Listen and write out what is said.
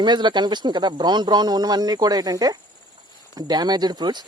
ఇమేజ్లో కనిపిస్తుంది కదా, బ్రౌన్ బ్రౌన్ ఉన్నవన్నీ కూడా ఏంటంటే డ్యామేజ్డ్ ఫ్రూట్స్.